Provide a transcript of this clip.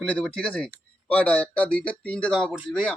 খুলে দেবো, ঠিক আছে? কয়টা? একটা, দুইটা, তিনটে জামা পরছিস ভাইয়া।